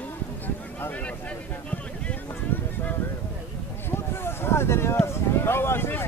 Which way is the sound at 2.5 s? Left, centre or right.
Left.